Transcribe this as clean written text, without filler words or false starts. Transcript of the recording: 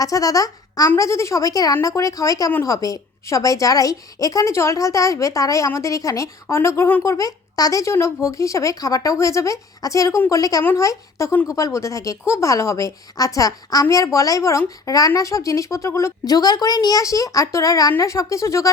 আচ্ছা দাদা, আমরা যদি সবাইকে রান্না করে খাওয়াই কেমন হবে? সবাই যারাই এখানে জল ঢালতে আসবে তারাই আমাদের এখানে অন্নগ্রহণ করবে, তাদের জন্য ভোগ হিসাবে খাবারটাও হয়ে যাবে। আচ্ছা, এরকম করলে কেমন হয়? তখন গোপাল বলতে থাকে, খুব ভালো হবে। আচ্ছা, আমি আর বলাই বরং রান্নার সব জিনিসপত্রগুলো জোগাড় করে নিয়ে আসি, আর তোরা রান্নার সব কিছু জোগাড়।